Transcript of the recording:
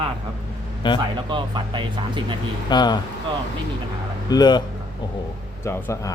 ครับ ฮะ ใส่แล้วก็ฝัดไป 30 นาที อ่า ก็ไม่มีปัญหาอะไร เลอโอ้โห เจ้าสะอาด